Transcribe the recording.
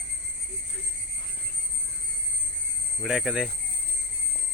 ഇവിടെയൊക്കെ ദേ.